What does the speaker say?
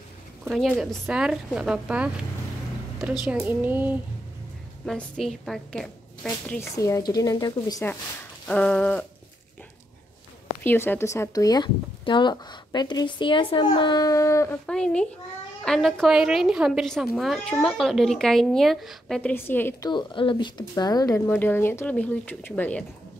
Ukurannya agak besar, nggak apa-apa. Terus yang ini masih pakai Patricia, jadi nanti aku bisa view satu-satu ya. Kalau Patricia sama apa ini Anna Claire ini hampir sama, cuma kalau dari kainnya Patricia itu lebih tebal dan modelnya itu lebih lucu. Coba lihat.